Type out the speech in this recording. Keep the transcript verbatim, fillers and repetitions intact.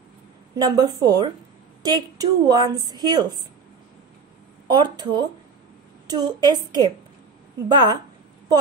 Number four, take to one's heels অর্থ to escape বা।